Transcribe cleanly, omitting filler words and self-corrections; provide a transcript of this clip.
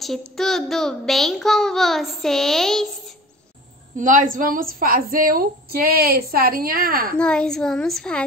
Tudo bem com vocês? Nós vamos fazer o quê, Sarinha? Nós vamos fazer.